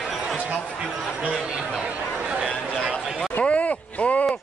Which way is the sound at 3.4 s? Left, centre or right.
Left.